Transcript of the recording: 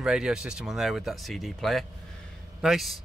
Radio system on there with that CD player. Nice.